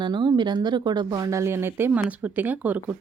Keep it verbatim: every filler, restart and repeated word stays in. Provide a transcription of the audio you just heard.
మీరందరూ కూడా బాగుండాలి అని అయితే మనస్ఫూర్తిగా కోరుకుంటున్నాను.